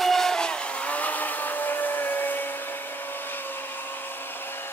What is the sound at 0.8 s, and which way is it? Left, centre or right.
Vehicle, left.